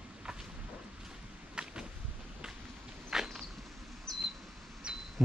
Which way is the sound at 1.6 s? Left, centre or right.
Right.